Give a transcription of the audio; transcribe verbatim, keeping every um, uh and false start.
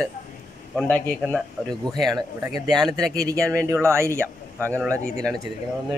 ഉണ്ടാക്കിയേക്കുന്ന ഒരു ഗുഹയാണ്. ഇവിടെയൊക്കെ ധ്യാനത്തിനൊക്കെ ഇരിക്കാൻ വേണ്ടിയുള്ളതായിരിക്കാം. അപ്പം അങ്ങനെയുള്ള രീതിയിലാണ് ചെയ്തിരിക്കുന്നത്. ഒന്ന്.